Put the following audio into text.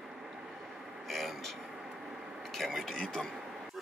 And I can't wait to eat them.